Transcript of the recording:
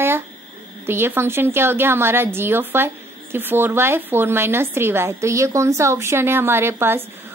आया। तो ये फंक्शन क्या हो गया हमारा जी ऑफ वाई कि 4y 4 minus 3y। तो ये कौन सा ऑप्शन है हमारे पास?